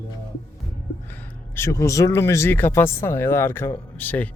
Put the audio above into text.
Şu huzurlu müziği kapatsana ya da arka şey.